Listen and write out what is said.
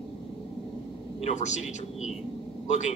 You know, for CD3E, looking